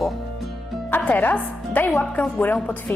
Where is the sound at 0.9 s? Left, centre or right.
Left.